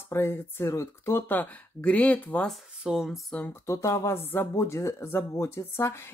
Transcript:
Проецирует, кто-то греет вас солнцем, кто-то о вас заботится.